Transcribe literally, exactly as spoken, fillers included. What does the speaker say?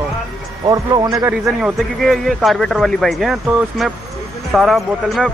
Overflow होने का reason ये होता है क्योंकि ये कार्बोरेटर वाली बाइक है, तो इसमें सारा बोतल में।